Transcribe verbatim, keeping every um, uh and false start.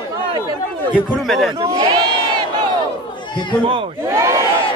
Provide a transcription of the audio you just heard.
Ngikhulume lento. Ngikhulume.